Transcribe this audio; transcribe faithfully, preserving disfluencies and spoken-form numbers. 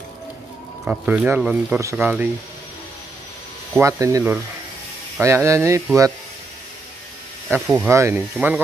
Kabelnya lentur sekali, kuat ini lur. Kayaknya ini buat F O H ini, cuman.